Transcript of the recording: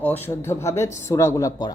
অশুদ্ধভাবে সূরাগুলা পড়া।